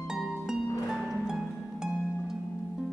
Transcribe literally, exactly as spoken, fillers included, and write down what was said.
(no speech)